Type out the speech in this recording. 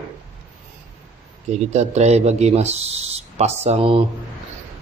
Okey, kita try bagi mas pasang.